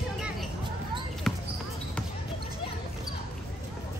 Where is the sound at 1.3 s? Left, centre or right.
Centre.